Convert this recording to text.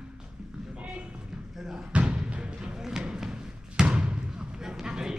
真的。